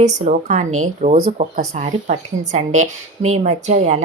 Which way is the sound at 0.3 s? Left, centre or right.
Right.